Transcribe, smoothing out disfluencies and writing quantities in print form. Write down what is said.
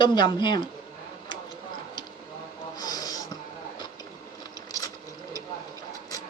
ต้มยำแห้ง